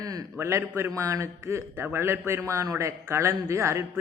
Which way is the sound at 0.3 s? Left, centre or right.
Right.